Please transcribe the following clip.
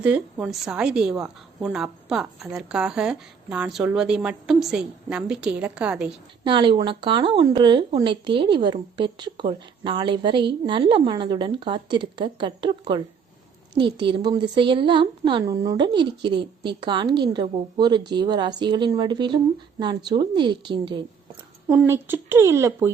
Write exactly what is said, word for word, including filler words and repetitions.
உன் சாய் தேவா, உன் அப்பா. அதற்காக நான் சொல்வதை மட்டும் செய், நம்பிக்கை இழக்காதே. நாளை உனக்கான ஒன்று உன்னை தேடி வரும், பெற்றுக்கொள். நாளை வரை நல்ல மனதுடன் காத்திருக்க கற்றுக்கொள். நீ திரும்பும் திசையெல்லாம் நான் உன்னுடன் இருக்கிறேன். நீ காண்கின்ற ஒவ்வொரு ஜீவராசிகளின் வடிவிலும் நான் சூழ்ந்து இருக்கின்றேன். உன்னை சுற்றியுள்ள பொய்.